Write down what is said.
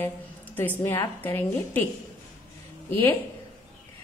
तो इसमें आप करेंगे टिक। ये।